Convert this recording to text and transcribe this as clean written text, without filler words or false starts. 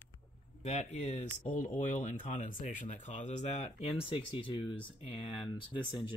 That is old oil and condensation that causes that. N62s and this engine.